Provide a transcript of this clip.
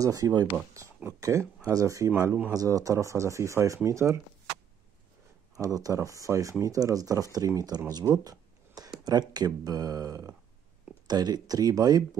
هذا في بايبات، okay، هذا في معلوم، هذا طرف، هذا فيه 5 متر، هذا طرف 5 متر، هذا طرف 3 متر، مزبوط. ركب 3 pipe.